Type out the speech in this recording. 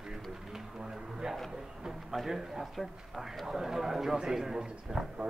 My turn? Last turn? Alright. Draw the most expensive card.